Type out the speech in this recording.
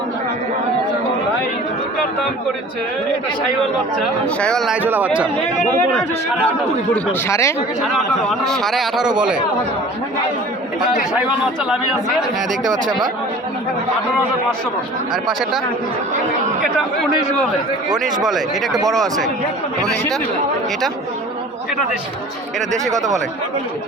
ভাই, দুটার দাম করেছে, এটা সাইওয়াল বাচ্চা। সাইওয়াল নাইজোলা বাচ্চা। 18.5 বলে। এটা সাইওয়াল বাচ্চা লাভি আছে। হ্যাঁ, দেখতে পাচ্ছি আমরা। 18,500 বলে। আর পাশেরটা? এটা 19 বলে। 19 বলে। এটা একটু বড় আছে। এবং এটা এটা এটা দেশি। এটা দেশি কত বলে?